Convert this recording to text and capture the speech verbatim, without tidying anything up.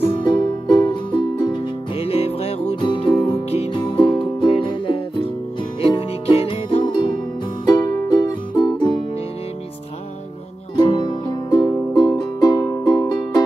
Et les vrais roudoudous qui nous coupaient les lèvres et nous niquaient les dents. Et les Mistral gagnants.